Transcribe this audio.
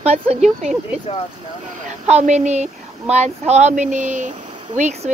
Months would you finish? Jesus, no. How many months, how many weeks?